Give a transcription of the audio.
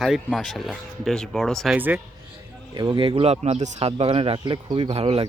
Height মাশাআল্লাহ বেশ বড় সাইজে, এবং এগুলো আপনাদের ছাদ বাগানে রাখলে খুবই ভালো লাগে।